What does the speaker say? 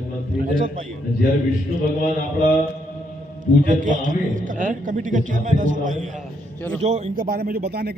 થઈ જાય. જ્યારે વિષ્ણુ ભગવાન આપણા પૂજનમાં આવે, कमेटी के चेयरमैन हर्षद भाई है, ये जो इनके बारे में जो बताने।